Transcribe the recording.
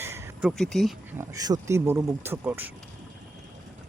প্রকৃতি সত্যি মনোমুগ্ধকর।